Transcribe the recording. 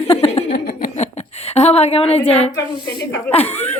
বাবা কেমন হয়েছে?